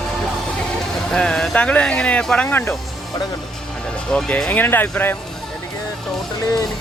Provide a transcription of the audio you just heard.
താങ്കൾ എങ്ങനെ പടം കണ്ടോ? പടം കണ്ടു. ഓക്കെ, എങ്ങനെയുണ്ട് അഭിപ്രായം? എനിക്ക് ടോട്ടലി.